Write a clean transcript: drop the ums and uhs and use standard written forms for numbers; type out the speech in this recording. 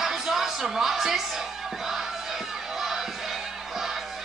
That was awesome, Roxas!